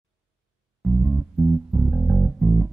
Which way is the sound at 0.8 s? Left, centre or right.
Centre.